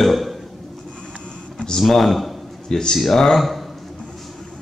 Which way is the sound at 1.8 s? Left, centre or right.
Centre.